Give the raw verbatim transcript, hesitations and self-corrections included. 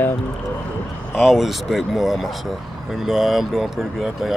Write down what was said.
I always expect more of myself. Even though I am doing pretty good, I think I